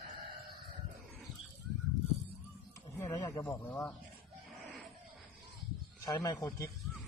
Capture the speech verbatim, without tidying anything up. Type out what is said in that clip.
ไอ้เหี้ยแล้วอยากจะบอกเลยว่า ใช้ micro jig